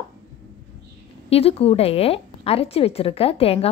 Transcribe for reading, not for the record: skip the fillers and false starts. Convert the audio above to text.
இது கூடயே அரைச்சி வச்சுருக்க தேங்காய்.